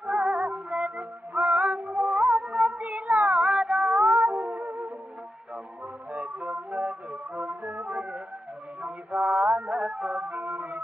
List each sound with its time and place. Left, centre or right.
0.0 s music: right
3.4 s music: right
4.0 s music: right
6.1 s music: right
7.6 s music: right
9.1 s mantra: right
9.7 s music: right
10.1 s music: right